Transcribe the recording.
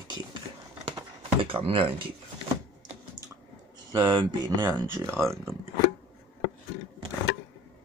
揭嘅，係咁樣揭嘅，雙邊都忍住可能咁樣。